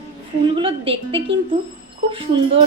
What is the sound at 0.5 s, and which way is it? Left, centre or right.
Speech, right.